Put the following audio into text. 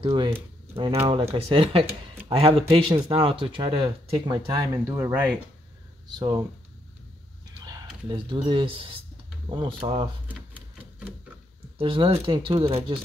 Do it right now. Like I said, I have the patience now to try to take my time and do it right. So let's do this. Almost off. There's another thing too that I just